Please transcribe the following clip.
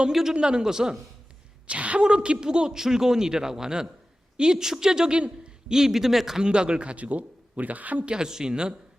넘겨준다는 것은 참으로 기쁘고 즐거운 일이라고 하는 이 축제적인 이 믿음의 감각을 가지고 우리가 함께 할 수 있는.